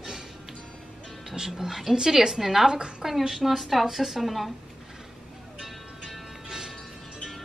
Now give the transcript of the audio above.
Тоже был интересный навык, конечно, остался со мной.